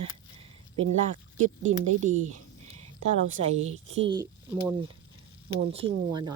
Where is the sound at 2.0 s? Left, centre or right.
Right.